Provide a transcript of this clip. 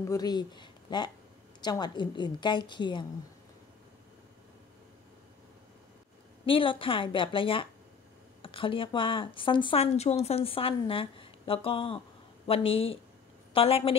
บุรีและจังหวัดอื่นๆใกล้เคียง นี่เราถ่ายแบบระยะ เขาเรียกว่าสั้นๆช่วงสั้นๆนะแล้วก็วันนี้ ตอนแรกไม่ได้